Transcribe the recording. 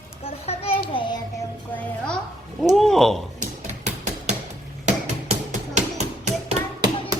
이건 하늘에서 해야 되는 거예요. 우와. 저는 이게 반짝이.